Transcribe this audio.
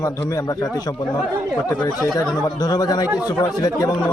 মাধ্যমে আমরা খেলাটি সম্পন্ন করতে পেরেছি। এটাই ধন্যবাদ জানাই সুপার সিলেটকে এবং।